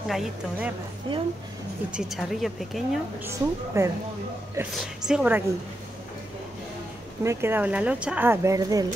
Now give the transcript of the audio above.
Gallito de ración y chicharrillo pequeño, súper. Sigo por aquí. Me he quedado en la locha. Ah, Verdel.